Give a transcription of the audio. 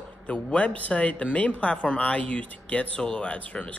The website, the main platform I use to get solo ads from is